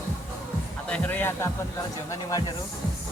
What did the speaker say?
आता हेरूया, आता आपण जरा जेवणा निवाळ ठरू.